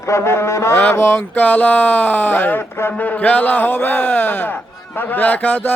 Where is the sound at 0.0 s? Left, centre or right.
Left.